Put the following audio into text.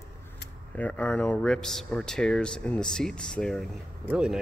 There are no rips or tears in the seats. They are in really nice.